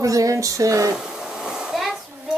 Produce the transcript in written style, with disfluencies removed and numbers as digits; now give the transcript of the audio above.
Over there and sit. That's